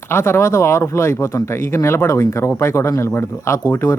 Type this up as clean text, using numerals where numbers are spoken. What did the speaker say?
ఆ తర్వాత ఓవర్ఫ్లో అయిపోతుంటాయి, ఇక నిలబడవు, ఇంకా రూపాయి కూడా నిలబడదు. ఆ కోటి.